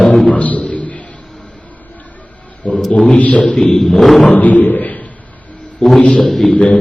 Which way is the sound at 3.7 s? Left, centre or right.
Centre.